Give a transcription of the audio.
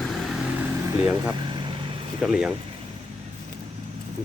เหลียงครับ นี่ก็เหลียง